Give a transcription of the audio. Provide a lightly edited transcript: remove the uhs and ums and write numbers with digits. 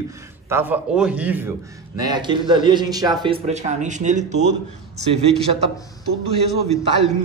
Tava horrível, né? Aquele dali a gente já fez praticamente nele todo. Você vê que já tá tudo resolvido, tá lindo.